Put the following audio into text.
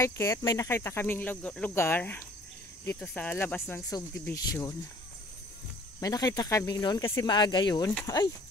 Market, may nakita kaming lugar dito sa labas ng subdivision. May nakita kami noon kasi maaga yun. Ay!